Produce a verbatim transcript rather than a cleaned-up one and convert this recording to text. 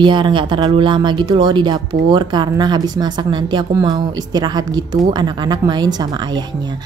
Biar nggak terlalu lama gitu loh di dapur, karena habis masak nanti aku mau istirahat gitu, anak-anak main sama ayahnya.